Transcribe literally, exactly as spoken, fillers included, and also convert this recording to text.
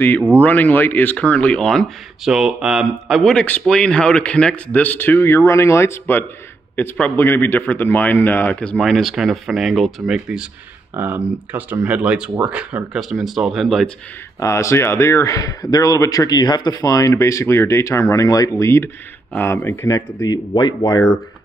The running light is currently on. So um, I would explain how to connect this to your running lights, but it's probably gonna be different than mine because uh, mine is kind of finagled to make these um, custom headlights work, or custom installed headlights. Uh, so yeah, they're, they're a little bit tricky. You have to find basically your daytime running light lead um, and connect the white wire.